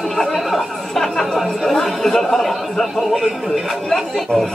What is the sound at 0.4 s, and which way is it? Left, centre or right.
Chatter, centre.